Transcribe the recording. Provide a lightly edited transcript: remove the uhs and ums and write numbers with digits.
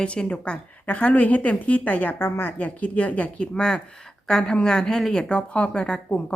เช่นเดียวกันนะคะลุยให้เต็มที่แต่อย่าประมาทอย่าคิดเยอะอย่าคิดมาก การทำงานให้ละเอียดรอบคอบและรัดกุมก็